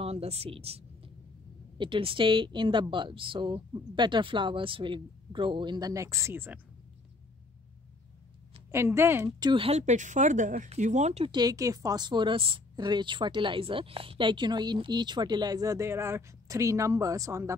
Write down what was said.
On the seeds. It will stay in the bulb, so better flowers will grow in the next season. And then to help it further, you want to take a phosphorus rich fertilizer. Like, you know, in each fertilizer there are three numbers on the